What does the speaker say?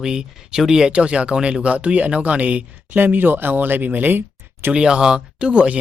ပြီးရုတ်တရက်ကြောက်စရာကောင်းတဲ့လူကသူ့ရဲ့အနောက်ကနေလှမ်းပြီးတော့အံ့ဩလိုက်ပြီမယ်လေ။ဂျူလီယာဟာသူ့ကိုအရင်